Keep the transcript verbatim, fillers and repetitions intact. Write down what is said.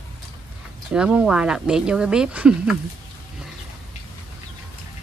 Gửi món quà đặc biệt vô cái bếp.